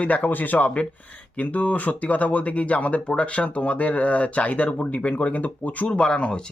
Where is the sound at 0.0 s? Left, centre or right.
Left.